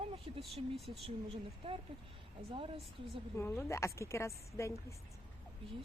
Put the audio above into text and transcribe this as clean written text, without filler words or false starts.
Десь ще місяць, що він може не втерпить, а зараз то взагалі Молоде. А скільки раз в день їсть? Їсть.